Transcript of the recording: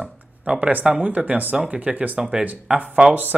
Então, prestar muita atenção, que aqui a questão pede a falsa.